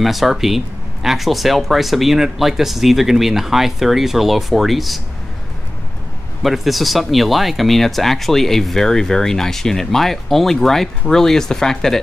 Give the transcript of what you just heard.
MSRP. Actual sale price of a unit like this is either going to be in the high 30s or low 40s. But if this is something you like, I mean, it's actually a very, very nice unit. My only gripe really is the fact that it